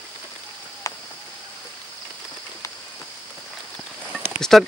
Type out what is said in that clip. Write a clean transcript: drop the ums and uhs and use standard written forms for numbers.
Start.